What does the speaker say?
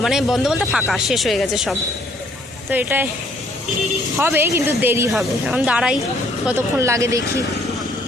মানে বন্ধ বলতে ফাঁকা, শেষ হয়ে গেছে সব। তো এটাই হবে, কিন্তু দেরি হবে। এখন দাঁড়াই, কতক্ষণ লাগে দেখি।